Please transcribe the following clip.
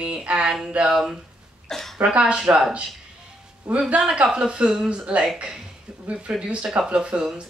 And Prakash Raj. We've done a couple of films, like we've produced a couple of films.